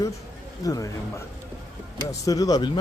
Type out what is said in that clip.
Dur hocam bak. Ben sırrı da bilmem.